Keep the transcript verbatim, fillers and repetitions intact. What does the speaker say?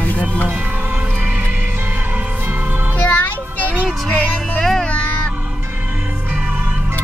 Good luck. Can I sit in Grandma's lap?